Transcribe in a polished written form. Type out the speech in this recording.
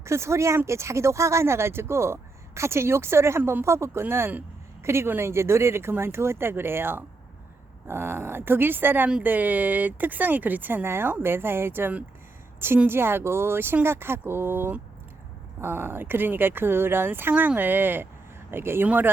그 소리와 함께 자기도 화가 나가지고 같이 욕설을 한번 퍼붓고는 그리고는 이제 노래를 그만두었다 그래요. 독일 사람들 특성이 그렇잖아요. 매사에 좀 진지하고 심각하고 그러니까 그런 상황을 이렇게 유머러.